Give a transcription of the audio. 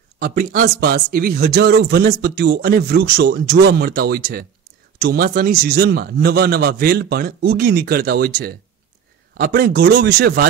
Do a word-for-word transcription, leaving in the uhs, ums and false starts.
આપણી આસપાસ એવી હજારો વનસ્પતિઓ અને વૃક્ષો જોવા મળતા હોય છે. ચોમાસાની સિઝનમાં નવા નવા વેલ પણ ઉગી નીકળતા હોય છે. આપણે ગળો વિશે વાત.